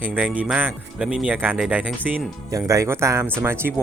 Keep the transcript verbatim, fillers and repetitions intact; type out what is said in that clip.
ข็งแรงดีมาก และไม่มีอาการใดๆทั้งสิ้น อย่างไรก็ตามสมาชิกวง